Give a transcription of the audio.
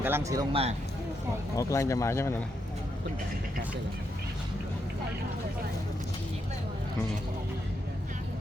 กำลังสีลงมา อ๋อกำลังจะมาใช่ไหมนะ คนดังครับเลย อืม